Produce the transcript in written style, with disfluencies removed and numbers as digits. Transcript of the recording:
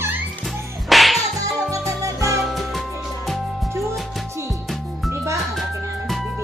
Wala, talo ka talaga. Chuchi. Di ba? Ang laki na ng bibig.